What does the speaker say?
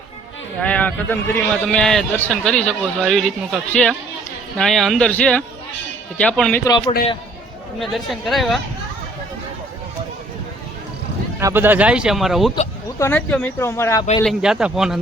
અહીંયા કદમગીરીમાં તમે અહીંયા દર્શન કરી શકો છો, આવી રીતનું કાંઈક છે ને અહીંયા અંદર છે, તો ત્યાં પણ મિત્રો આપણે તમને દર્શન કરાવ્યા. આ બધા જાય છે અમારા. હું તો નથી ગયો મિત્રો, અમારા આ ભાઈ લઈને જતા ફોન.